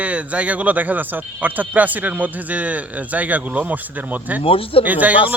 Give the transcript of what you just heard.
জায়গাগুলো দেখা যাচ্ছে, অর্থাৎ প্রাচীরের মধ্যে যে জায়গাগুলো মসজিদের মধ্যে, এই জায়গাগুলো।